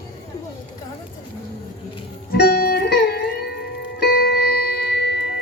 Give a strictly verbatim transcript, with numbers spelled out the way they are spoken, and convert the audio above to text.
(no speech)